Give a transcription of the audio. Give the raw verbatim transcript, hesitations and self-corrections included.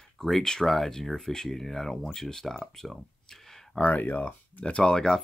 great strides in your officiating, and I don't want you to stop. So, all right, y'all. That's all I got.